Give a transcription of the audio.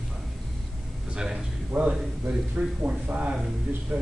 Does that answer you? Well, but at 3.5, and we just cut